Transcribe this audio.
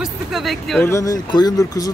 Sabırsızlıkla bekliyorum. Orada ne koyundur kuzu.